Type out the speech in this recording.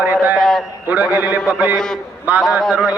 येत आहे. पुढे गेलेले पब्लिक मागा सरून.